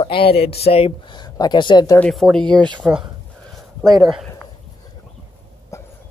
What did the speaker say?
Added, say, like I said, 30, 40 years from later.